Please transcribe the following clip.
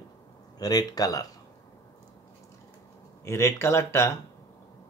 Red colour, এই red কালারটা।